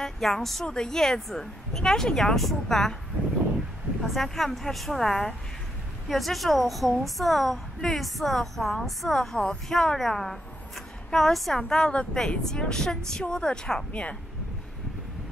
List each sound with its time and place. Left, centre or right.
0.0 s a woman's voice: centre
4.0 s a woman's voice: centre
11.7 s a woman's voice: centre